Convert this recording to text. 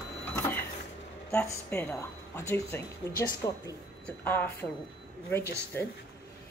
That's better, I do think. We just got the R for registered.